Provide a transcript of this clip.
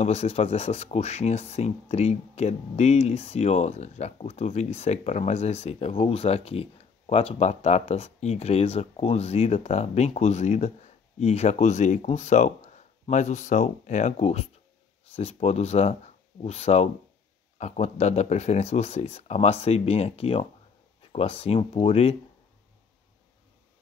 Vocês fazer essas coxinhas sem trigo, que é deliciosa. Já curta o vídeo e segue para mais receita. Eu vou usar aqui 4 batatas inglesa cozida, tá? Bem cozida. E já cozinhei com sal, mas o sal é a gosto. Vocês podem usar o sal, a quantidade da preferência de vocês. Amassei bem aqui, ó. Ficou assim um purê.